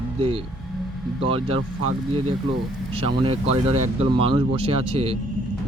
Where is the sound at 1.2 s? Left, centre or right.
Centre.